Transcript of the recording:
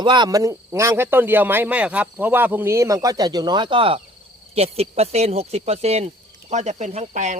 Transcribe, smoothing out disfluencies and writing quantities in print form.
ว่ามันงามแค่ต้นเดียวไหมไม่ครับ เพราะว่าพรุ่งนี้มันก็จะอย่างน้อยก็ 70% 60%ก็จะเป็นทั้งแปลง